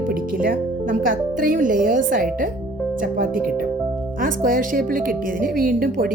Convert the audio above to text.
പിടിക്കില്ല. നമുക്ക് അത്രയും ലെയേഴ്സായിട്ട് ചപ്പാത്തി കിട്ടും. ആ സ്ക്വയർ ഷേപ്പിൽ കിട്ടിയതിന് വീണ്ടും പൊടി.